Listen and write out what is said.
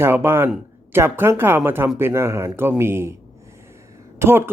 ชาวบ้านจับค้างคาวมาทำเป็นอาหารก็มี โทษ